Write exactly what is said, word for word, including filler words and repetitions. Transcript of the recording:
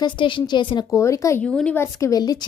Manifestation చేసిన కోరిక యూనివర్స్కి వెళ్ళి.